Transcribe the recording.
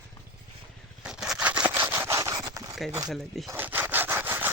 কাইতে ফেলাই দিই।